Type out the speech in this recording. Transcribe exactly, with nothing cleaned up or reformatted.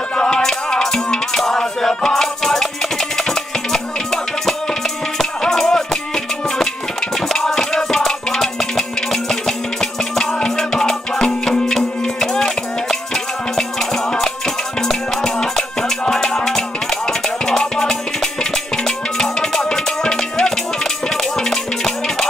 सजाया दास बाबा जी। भगतों की होती पूरी आस बाबा जी, आस बाबा जी। सजाया दास बाबा जी। भगतों की पूरी होती।